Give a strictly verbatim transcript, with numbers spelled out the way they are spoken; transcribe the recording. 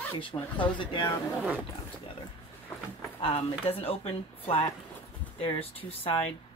In case you wanna close it down and open it down together. Um, it doesn't open flat. There's two side